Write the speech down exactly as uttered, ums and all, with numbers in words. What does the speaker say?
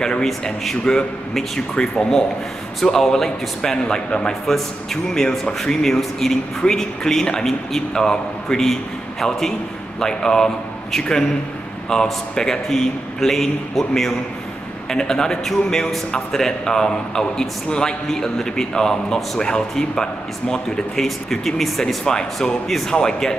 Calories and sugar makes you crave for more. So I would like to spend like uh, my first two meals or three meals eating pretty clean. I mean eat uh, pretty healthy, like um, chicken, uh, spaghetti, plain oatmeal. And another two meals after that, um, I will eat slightly a little bit um, not so healthy, but it's more to the taste to keep me satisfied. So this is how I get.